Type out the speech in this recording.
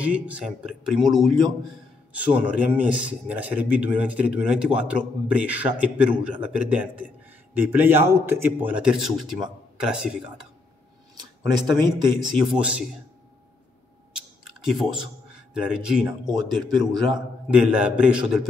Sempre 1 luglio sono riammesse nella Serie B 2023-2024 Brescia e Perugia, la perdente dei play-out e poi la terzultima classificata. Onestamente, se io fossi tifoso della Reggina o del Perugia, del Brescia o del